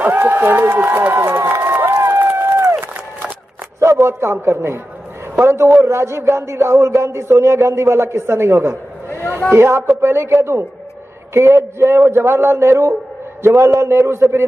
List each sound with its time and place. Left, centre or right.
0.2 s speech: right
0.5 s speech: right
1.3 s run: right
2.0 s a sound: right
3.8 s a man's voice: right